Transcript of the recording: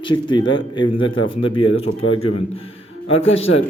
Çıktıyla evin etrafında bir yere toprağa gömün. Arkadaşlar.